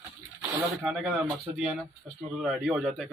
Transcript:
Colour दिखाने का मकसद ये है ना, कस्टमर को आइडिया हो जाता है।